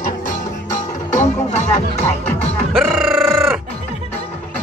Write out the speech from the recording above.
Brrr.